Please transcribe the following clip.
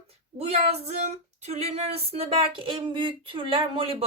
Bu yazdığım türlerin arasında belki en büyük türler Molly.